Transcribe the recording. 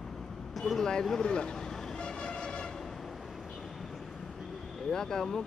கொடுக்கல, எதுவுமே கொடுக்கல. எல்லா காரமும்.